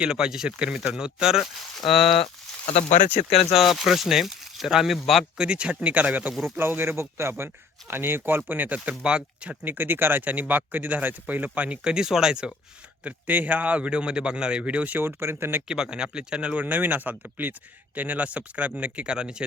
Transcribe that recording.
केलं पाहिजे शेतकरी मित्रांनो. तर आता बऱ्याच शेतकऱ्यांचा प्रश्न आहे, तर आम्ही बाग कधी छाटणी करावी? आता ग्रुपला वगैरे बघतोय आपण आणि कॉल पण येतात, तर बाग छाटणी कधी करायची आणि बाग कधी धरायचं, पहिलं पाणी कधी सोडायचं, तर ते ह्या व्हिडिओमध्ये बघणार आहे. व्हिडिओ शेवटपर्यंत नक्की बघा आणि आपल्या चॅनलवर नवीन असाल तर प्लीज चॅनलला सबस्क्राईब नक्की करा आणि.